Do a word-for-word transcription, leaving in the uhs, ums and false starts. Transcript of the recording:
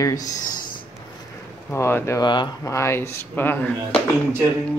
Years. Oh, diba? Maayos pa. Injury.